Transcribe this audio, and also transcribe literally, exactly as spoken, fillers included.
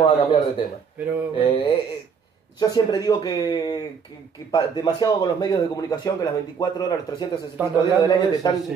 A cambiar de tema. Pero, eh, eh, yo siempre digo que, que, que pa, demasiado con los medios de comunicación, que las veinticuatro horas, los trescientos sesenta y cinco días del año te están sí.